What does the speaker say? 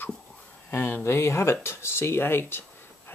And there you have it, C8.